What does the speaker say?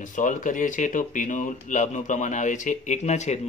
Solve કરીએ છીએ તો પીનું લાભનું પ્રમાણ આવે છે 1ના છેદમાં.